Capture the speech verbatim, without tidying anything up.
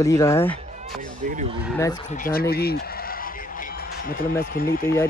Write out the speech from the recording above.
चल ही रहा है मैच जाने की, मतलब मैच खेलने की तैयारी।